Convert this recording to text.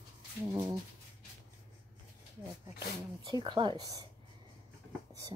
See if I can, I'm too close. So.